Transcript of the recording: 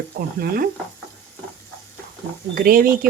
పెట్టుకుంటున్నాను. గ్రేవీకి.